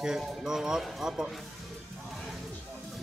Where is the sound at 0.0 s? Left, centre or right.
Centre.